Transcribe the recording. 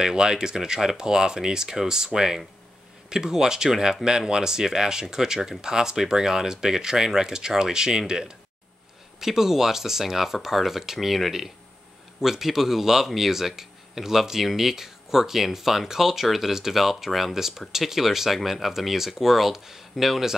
They like is going to try to pull off an East Coast swing. People who watch Two and a Half Men want to see if Ashton Kutcher can possibly bring on as big a train wreck as Charlie Sheen did. People who watch the Singoff are part of a community. We're the people who love music and who love the unique, quirky, and fun culture that has developed around this particular segment of the music world known as